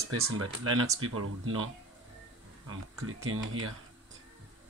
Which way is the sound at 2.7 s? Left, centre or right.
Right.